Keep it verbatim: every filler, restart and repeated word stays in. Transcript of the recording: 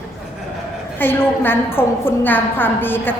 ให้ลูกนั้นคงคุณงามความดีก